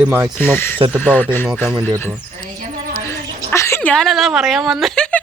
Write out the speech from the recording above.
Maximum setup ആവട്ടെ എന്ന് നോക്കാൻ വേണ്ടി കേട്ടോ. ഞാനതാ പറയാൻ വന്നത്.